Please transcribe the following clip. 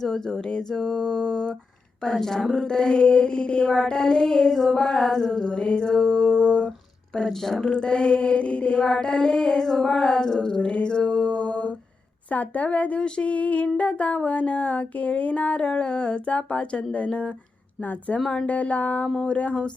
जो जो रे जो. पंचामृत हे तिथे वाटले जो बाळा जो जो रे जो. पंचामृत हे तिथे वाटले जो बाळा जो जो रे जो. सातव्या दिवशी हिंडतावन केळी नारळ चापा चंदन, नाच मांडला मोर हंस.